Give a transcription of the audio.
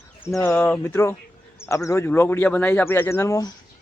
ને મિત્રો, આપણે રોજ વ્લોગ વિડીયા બનાવીએ છીએ આપણી આ ચેનલમાં.